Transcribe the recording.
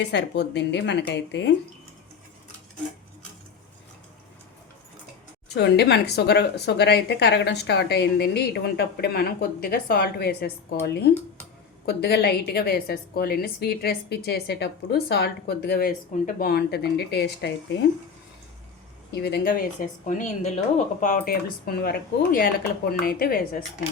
సరిపోద్దండి మనకైతే. చూడండి, మనకి షుగర్ అయితే కరగడం స్టార్ట్ అయ్యిందండి. ఇటువంటప్పుడే మనం కొద్దిగా సాల్ట్ వేసేసుకోవాలి. కొద్దిగా లైట్గా వేసేసుకోవాలండి. స్వీట్ రెసిపీ చేసేటప్పుడు సాల్ట్ కొద్దిగా వేసుకుంటే బాగుంటుందండి టేస్ట్ అయితే. ఈ విధంగా వేసేసుకొని ఇందులో ఒక పావు టేబుల్ స్పూన్ వరకు యాలకుల పొడిని అయితే వేసేసుకుందాం.